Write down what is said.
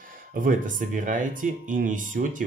Вы это собираете и несете.